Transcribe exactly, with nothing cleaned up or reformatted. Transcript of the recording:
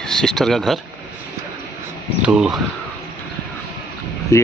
Sister का घर। तो ये।